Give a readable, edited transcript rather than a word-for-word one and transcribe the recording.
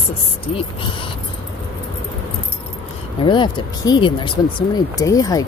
This is steep. I really have to pee, and there's been so many day hikes.